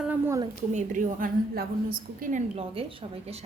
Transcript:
আসসালামু আলাইকুম everyone, Labanya's cooking and ব্লগে সবাইকে।